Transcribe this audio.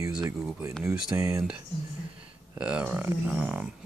Music, Google Play Newsstand. Alright,